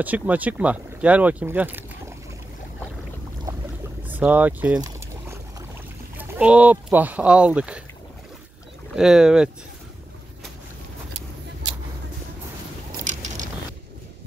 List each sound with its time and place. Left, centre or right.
0.0 s speech: centre
3.5 s boat: centre
6.1 s speech: centre
8.9 s speech: centre
13.0 s biting: right